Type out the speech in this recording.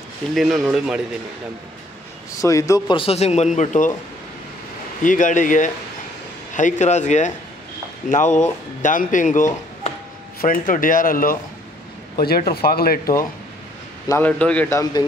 ಇಲ್ಲಿನೂ ನೋಡಿ ಮಾಡಿದ್ದೀನಿ ಡ್ಯಾಂಪಿಂಗ್. ಸೊ ಇದು ಪ್ರೊಸೆಸಿಂಗ್ ಬಂದ್ಬಿಟ್ಟು ಈ ಗಾಡಿಗೆ ಹೈ ಕ್ರಾಸ್ಗೆ ನಾವು ಡ್ಯಾಂಪಿಂಗು, front DRL, projector fog light, 4 ಡೋರ್ಗೆ damping.